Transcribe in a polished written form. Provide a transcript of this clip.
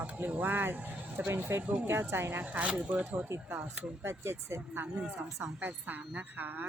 หรือว่าจะเป็น Facebook แก้วใจนะคะ หรือเบอร์โทรติดต่อ 0877312283 นะคะ